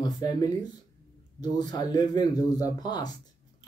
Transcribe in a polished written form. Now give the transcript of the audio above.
Families, those are living, those are past.